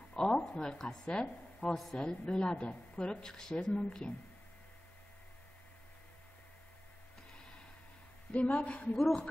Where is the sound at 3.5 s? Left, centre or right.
Left.